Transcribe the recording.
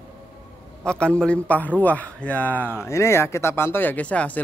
Akan melimpah ruah ya. Ini ya kita pantau ya guys ya hasil.